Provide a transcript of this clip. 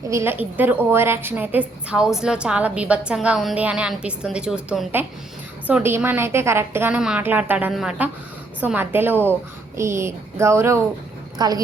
వీళ్ళ ఇద్దరు over action అయితే హౌస్లో చాలా బీభత్సంగా ఉంది అని అనిపిస్తుంది చూస్తూ ఉంటే. సో డీమన్ అయితే కరెక్ట్గానే మాట్లాడతాడనమాట. సో మధ్యలో ఈ గౌరవ్ కలిగి.